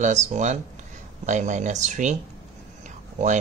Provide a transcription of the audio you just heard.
Plus 1 by minus 3 y.